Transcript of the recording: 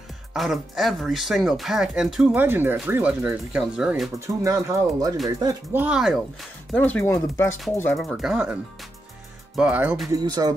Out of every single pack, and two legendaries, three legendaries if you count Xerneas, but two non-holo legendaries. That's wild. That must be one of the best pulls I've ever gotten. But I hope you get use out of